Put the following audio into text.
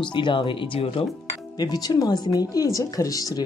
Tuz ilave ediyorum ve bütün malzemeyi iyice karıştırıyorum.